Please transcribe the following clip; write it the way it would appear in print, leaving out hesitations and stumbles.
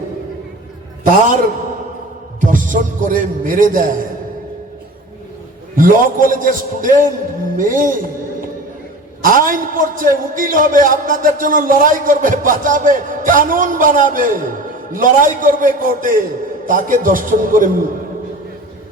তার ধর্ষণ করে মেরে দেয়। ল কলেজের স্টুডেন্ট মেয়ে, আইন পড়ছে, উকিল হবে, আপনাদের জন্য লড়াই করবে, বাঁচাবে, কানুন বানাবে, লড়াই করবে কোর্টে, তাকে ধর্ষণ করে।